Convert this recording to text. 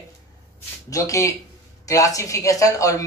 जो कि क्लासिफिकेशन और।